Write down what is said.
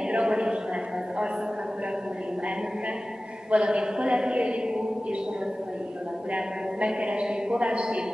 Dragonics Márta, az Ars Sacra Kuratórium elnöke, valamint Kolett Ildikó és Toroczkai Ilona kurátorok megkeresték Kovács Tibor.